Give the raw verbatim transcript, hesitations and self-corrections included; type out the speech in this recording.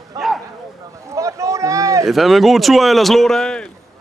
Det er fandme en god tur ellers, Lodal.